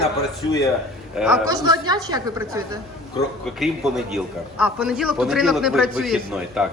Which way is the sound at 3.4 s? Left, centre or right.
Centre.